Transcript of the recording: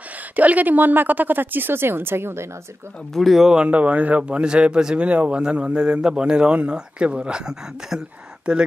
त्यो अलिकति मनमा कता कता चिसो चाहिँ हुन्छ कि हुँदैन हजुरको? बुढी हो भनेर भनिसकेपछि पनि अब भन्छन् भन्दैदेखि त भनिरहन् न, के भयो र त्यसले।